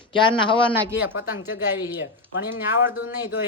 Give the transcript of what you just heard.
ક્યારના હવારના કે પતંગ ચગાવી છે, પણ એમને આવડતું નહીં તો.